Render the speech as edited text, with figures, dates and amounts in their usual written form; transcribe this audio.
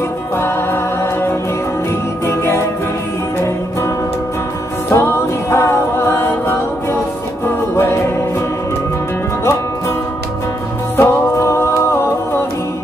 You find me leaving every day. Stony, how I love your simple way. Stony.